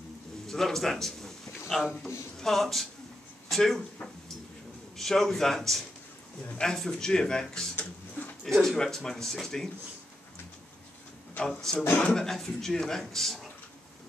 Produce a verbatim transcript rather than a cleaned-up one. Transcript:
So that was that. Um, part two, show that f of g of x is two x minus sixteen. Uh, so remember f of g of x.